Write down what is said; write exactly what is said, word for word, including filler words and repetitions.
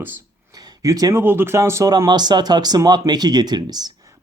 Yüklemi bulduktan sonra massa taksim makmeki getiriniz.